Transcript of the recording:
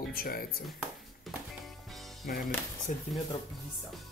Получается, наверное, сантиметров 50.